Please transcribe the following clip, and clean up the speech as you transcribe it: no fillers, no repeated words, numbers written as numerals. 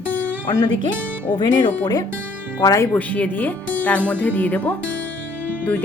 অন্যদিকে ওভেনের ওপরে কড়াই বসিয়ে দিয়ে তার মধ্যে দিয়ে দেবো 2।